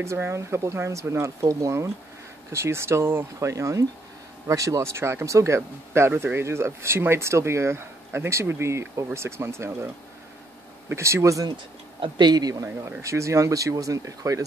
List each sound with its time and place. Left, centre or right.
0.0 s speech: right
10.9 s speech: right
12.0 s speech: right
13.0 s speech: right